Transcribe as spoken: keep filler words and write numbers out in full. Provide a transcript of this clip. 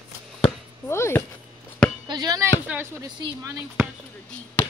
What? Cause your name starts with a C, my name starts with a D.